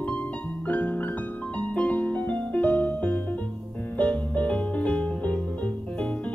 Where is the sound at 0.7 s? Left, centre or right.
Left.